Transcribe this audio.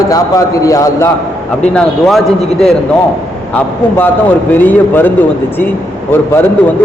காப்பாத்திரியா அல்லாஹ் அப்படின்னு நாங்கள் துவா செஞ்சுக்கிட்டே இருந்தோம். அப்பவும் பார்த்தோம் ஒரு பெரிய பருந்து வந்துச்சு. ஒரு பருந்து வந்து